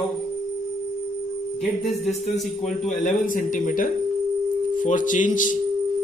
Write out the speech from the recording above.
Get this distance equal to 11 centimeter for change.